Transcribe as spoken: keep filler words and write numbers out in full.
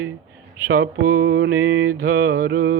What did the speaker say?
স্বপনে ধর।